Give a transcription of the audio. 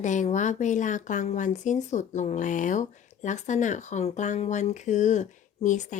ดงว่าเวลากลางวันสิ้นสุดลงแล้ว ลักษณะของกลางวันคือ มีแส